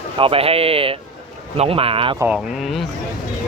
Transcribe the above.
เอาไปให้ น้องหมาของ